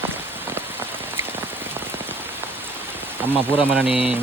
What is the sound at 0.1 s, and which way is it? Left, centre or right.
Rain on surface, centre.